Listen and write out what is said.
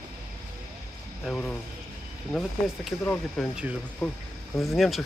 Euro. To nawet nie jest takie drogie, powiem Ci, że nawet w Niemczech.